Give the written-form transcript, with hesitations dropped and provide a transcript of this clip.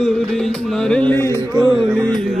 মারলি কলি।